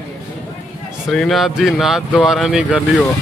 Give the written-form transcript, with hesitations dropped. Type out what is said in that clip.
Shrinathji Nath દ્વારાની ગલીઓ.